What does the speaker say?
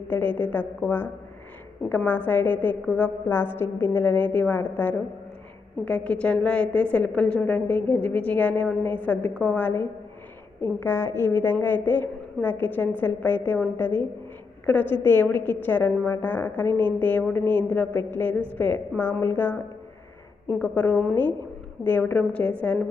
ఇత్తడి అయితే తక్కువ. ఇంకా మా సైడ్ అయితే ఎక్కువగా ప్లాస్టిక్ బిందెలు అనేది వాడతారు. ఇంకా కిచెన్లో అయితే సెల్ఫులు చూడండి గజిబిజిగానే ఉన్నాయి, సర్దుకోవాలి. ఇంకా ఈ విధంగా అయితే నా కిచెన్ సెల్ఫ్ అయితే ఉంటుంది. ఇక్కడ వచ్చి దేవుడికి ఇచ్చారనమాట, కానీ నేను దేవుడిని ఇందులో పెట్టలేదు. మామూలుగా ఇంకొక రూమ్ని దేవుడి రూమ్ చేశాను.